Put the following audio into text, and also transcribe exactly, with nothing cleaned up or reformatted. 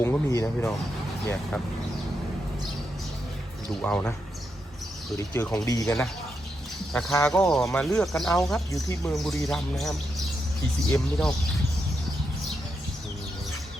งก็มีนะพี่น้องเนี่ยครับ ดูเอานะ เผื่อได้เจอของดีกันนะ ราคาก็มาเลือกกันเอาครับ อยู่ที่เมืองบุรีรัมย์นะครับ พี ซี เอ็ม พี่น้อง อืม